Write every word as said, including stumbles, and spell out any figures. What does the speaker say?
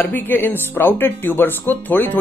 अरबी के इन sprouted tubers को थोड़ी थोड़ी।